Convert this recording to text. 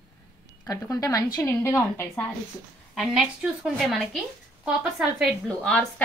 కట్టుకుంటే మంచి నిండుగా ఉంటాయి శారీస్. అండ్ నెక్స్ట్ చూసుకుంటే మనకి copper sulphate blue are.